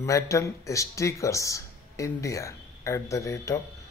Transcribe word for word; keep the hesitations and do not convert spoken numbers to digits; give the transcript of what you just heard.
Metal Stickers India at the rate of.